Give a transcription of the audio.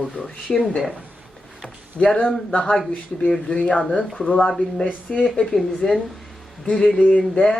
Şimdi yarın daha güçlü bir dünyanın kurulabilmesi hepimizin diriliğinde.